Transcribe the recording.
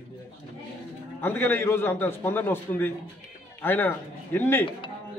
అందుకనే ఈరోజు అంత స్పందన వస్తుంది. ఆయన ఎన్ని